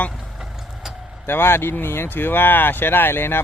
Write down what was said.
แต่ว่าดินนี่ยังถือว่าใช้ได้เลยนะครับ